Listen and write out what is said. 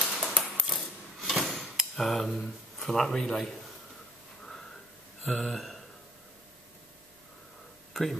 For that relay. Pretty